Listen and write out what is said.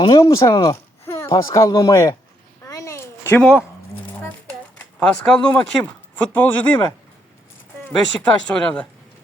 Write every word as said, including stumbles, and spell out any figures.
Tanıyor musun sen onu? Pascal Nouma'yı. Aynen. Kim o? Pascal. Pascal Nouma kim? Futbolcu değil mi? Beşiktaş'ta oynadı.